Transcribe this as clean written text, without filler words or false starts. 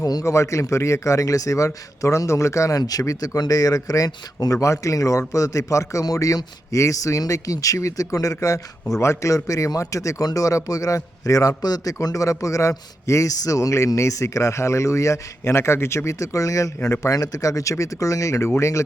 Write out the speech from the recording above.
உங்கள் வாழ்க்கையிலும் பெரிய காரியங்களை செய்வார். தொடர்ந்து உங்களுக்காக நான் ஜெபித்து கொண்டே இருக்கிறேன். உங்கள் வாழ்க்கையில் நீங்கள் ஒரு அற்புதத்தை பார்க்க முடியும். இயேசு இன்றைக்கும் ஜீவித்துக் கொண்டிருக்கிறார். உங்கள் வாழ்க்கையில் ஒரு பெரிய மாற்றத்தை கொண்டு வரப்போகிறார். பெரிய ஒரு அற்புதத்தை கொண்டு வரப்போகிறார். இயேசு உங்களை நேசிக்கிறார். ஹல்லேலூயா. எனக்காக ஜெபித்துக் கொள்ளுங்கள். என்னுடைய பயணத்துக்காக ஜெபித்துக் கொள்ளுங்கள். என்னுடைய ஊழியங்களுக்கு.